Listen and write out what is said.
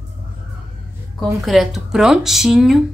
Concreto prontinho.